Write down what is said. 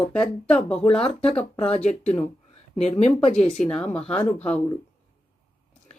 పెద్ద బహుళార్థక ప్రాజెక్టును నిర్మింపజేసిన మహానుభావుడు.